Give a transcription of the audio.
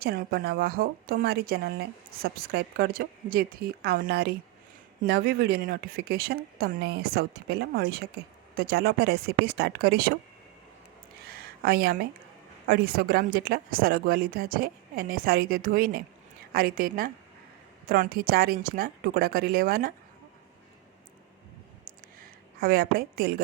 Channel પર નવા હો તો મારી ચેનલને સબસ્ક્રાઈબ કરજો, જેથી આવનારી નવી વિડીયોની નોટિફિકેશન તમને સૌથી પહેલાં મળી શકે. તો ચાલો આપણે રેસીપી સ્ટાર્ટ કરીશું. અહીંયા મેં 250 ગ્રામ જેટલા સરગવા લીધા છે. એને સારી રીતે ધોઈને આ રીતેના 3થી 4 ઇંચના ટુકડા કરી લેવાના. હવે આપણે તેલ